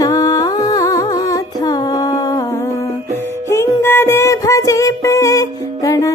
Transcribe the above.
ಹಿಂಗದೆ ಭಜಿಪೆ.